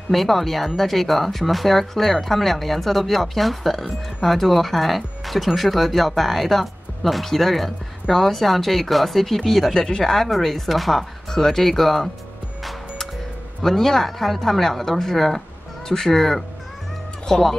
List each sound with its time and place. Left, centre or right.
0.1 s speech: centre
9.8 s a woman's voice: centre
10.1 s speech: centre
13.6 s a woman's voice: centre